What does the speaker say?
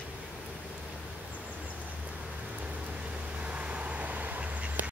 (no speech)